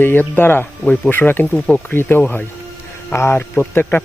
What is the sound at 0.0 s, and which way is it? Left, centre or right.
Speech, left.